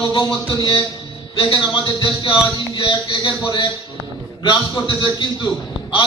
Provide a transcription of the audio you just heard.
সার্বভৌমত্ব নিয়ে। দেখেন আমাদের দেশকে আজ ইন্ডিয়া একের পর এক গ্রাস করতেছে, কিন্তু আজ।